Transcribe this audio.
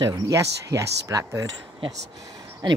Yes, yes, Blackbird, yes. Anyway.